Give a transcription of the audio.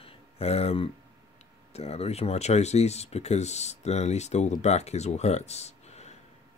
The reason why I chose these is because then at least all the back is all Hertz.